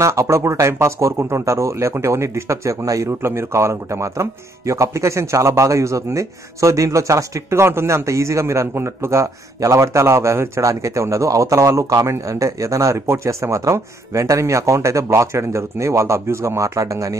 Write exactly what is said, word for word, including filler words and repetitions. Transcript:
అప్పుడప్పుడు time pass కోరుకుంటుంటారు, లేకుంటే ఎవరిని డిస్టర్బ్ చేయకుండా ఈ రూట్ లో మీరు కావాలనుకుంటే మాత్రం ఈ యొక్క అప్లికేషన్ చాలా బాగా యూజ్ అవుతుంది. సో దీంట్లో చాలా స్ట్రిక్ట్ గా ఉంటుంది, అంత ఈజీగా మీరు అనుకున్నట్లుగా ఎలా పడితే అలా వ్యవహరించడానికి అయితే ఉండదు. అవతల వాళ్ళు కామెంట్ అంటే ఏదైనా రిపోర్ట్ చేస్తే మాత్రం వెంటనే మీ అకౌంట్ అయితే బ్లాక్ చేయడం జరుగుతుంది, వాళ్ళతో అబ్యూస్ గా మాట్లాడడం కానీ.